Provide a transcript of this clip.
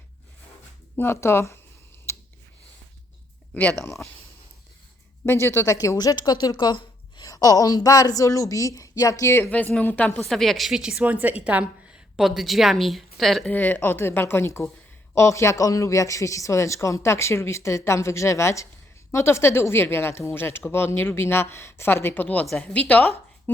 No to wiadomo. Będzie to takie łóżeczko tylko. O, on bardzo lubi, jak je wezmę mu tam, postawię, jak świeci słońce i tam pod drzwiami od balkoniku. Och, jak on lubi, jak świeci słoneczko. On tak się lubi wtedy tam wygrzewać. No to wtedy uwielbia na tym łóżeczku, bo on nie lubi na twardej podłodze. Wito?